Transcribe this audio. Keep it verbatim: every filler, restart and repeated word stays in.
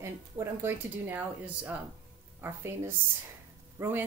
And what I'm going to do now is um, our famous romance.